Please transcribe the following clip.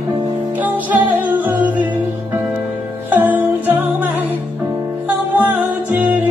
Quand je l'ai revue, elle dormait à moitié.